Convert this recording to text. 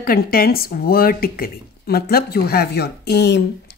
Contents vertically. Matlab you have your aim.